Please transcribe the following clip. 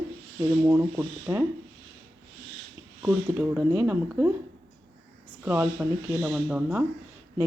இது மூணும் கொடுத்துட்டேன். கொடுத்துட்ட உடனே நமக்கு ஸ்க்ரால் பண்ணி கீழே வந்தோம்னா.